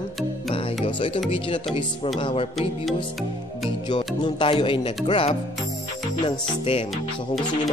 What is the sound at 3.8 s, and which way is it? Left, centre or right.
Speech, centre.